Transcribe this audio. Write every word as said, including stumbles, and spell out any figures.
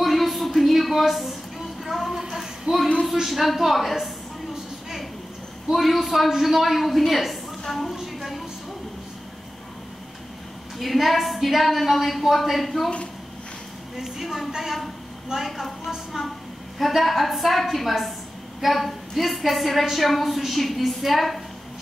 Kur jūsų knygos, Kur jūsų grāmatas, kur jūsų šventovės, kur jūsų svētnīcas, kur jūsų amžinoji ugnis? Kur tā mūžīgā jūsų uguns? Ir mes gyvename laikotarpiu, Mēs dzīvojam tajā laika posmā, kada atsakymas, kad viskas yra čia mūsų širdyse,